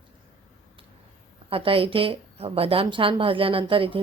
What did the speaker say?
आता इथे बदाम छान भाजल्यानंतर इथे.